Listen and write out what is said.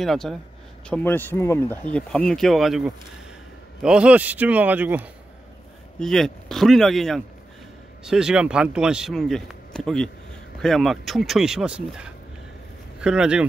났잖아요. 전번에 심은 겁니다. 이게 밤늦게 와가지고 6시쯤 와가지고 이게 불이 나게 그냥 3시간 반 동안 심은 게 여기 그냥 막 총총히 심었습니다. 그러나 지금